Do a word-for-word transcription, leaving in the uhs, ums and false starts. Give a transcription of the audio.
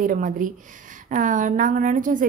மாதிரி. நாங்கள் நினச்சோம் சரி.